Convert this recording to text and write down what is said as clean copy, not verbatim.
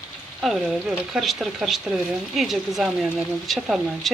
Ağır ağır böyle karıştırı karıştırıveriyorum. İyice kızarmayanlarını bir çatalla.